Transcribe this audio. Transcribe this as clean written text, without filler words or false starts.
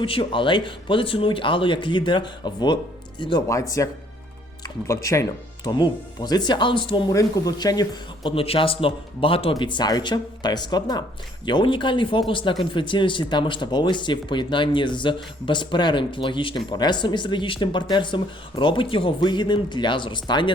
Але й позиціонують Aleo як лідера в інноваціях блокчейну. Тому позиція Aleo на світовому ринку блокчейнів одночасно багатообіцяюча та й складна. Його унікальний фокус на конфіденційності та масштабовості в поєднанні з безперервним технологічним прогресом і стратегічним партнерством робить його вигідним для зростання.